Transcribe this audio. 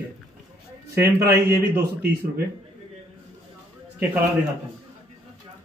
Same price ये भी 230 रुपये। इसके कलर दिखाता हूँ।